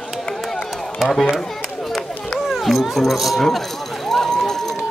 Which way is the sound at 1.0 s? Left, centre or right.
Centre.